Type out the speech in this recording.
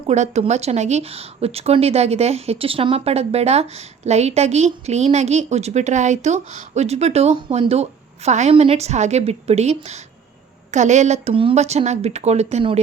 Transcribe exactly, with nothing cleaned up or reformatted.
ಕೂಡ ತುಂಬ ಚೆನ್ನಾಗಿ ಉಜ್ಕೊಂಡಿದ್ದಾಗಿದೆ. ಹೆಚ್ಚು ಶ್ರಮ ಪಡೋದು ಬೇಡ, ಲೈಟಾಗಿ ಕ್ಲೀನಾಗಿ ಉಜ್ಜಿಬಿಟ್ರೆ ಆಯಿತು. ಉಜ್ಜಿಬಿಟ್ಟು ಒಂದು ಫೈವ್ ಮಿನಿಟ್ಸ್ ಹಾಗೆ ಬಿಟ್ಬಿಡಿ. ಕಲೆ ಎಲ್ಲ ತುಂಬ ಚೆನ್ನಾಗಿ ಬಿಟ್ಕೊಳ್ಳುತ್ತೆ ನೋಡಿ.